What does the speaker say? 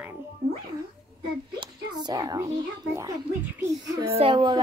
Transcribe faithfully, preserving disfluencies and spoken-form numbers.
Well, the beach towel So, can't really help us yeah. get which piece has. So we're